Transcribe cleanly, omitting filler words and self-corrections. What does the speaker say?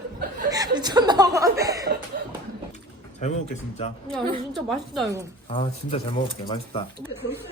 미쳤나봐. 잘 먹을게 진짜. 야, 이거 진짜 맛있다 이거. 아, 진짜 잘 먹을게. 맛있다.